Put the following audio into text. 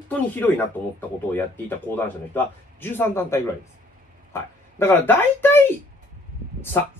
当にひどいなと思ったことをやっていた講談社の人は13団体ぐらいです。はい。だから大体、